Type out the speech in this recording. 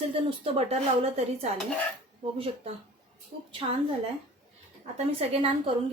तर नुसतं बटर लावलं तरी चालेल. बघू शकता, खूप छान झालं आहे. आता मी सगळे नान करून.